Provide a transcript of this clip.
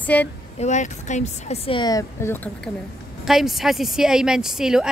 Iwa, qa imseḥ-as, ad qerrbeɣ lkamira. Qa imseḥ-as i Si Ayman stylo.